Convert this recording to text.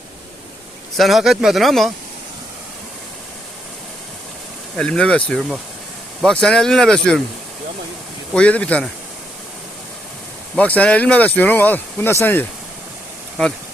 Sen hak etmedin ama. Elimle besliyorum bak. Bak sen elinle besliyorum. O yedi bir tane. Bak sen elinle besliyorum, al. Bunu da sen ye. Hadi.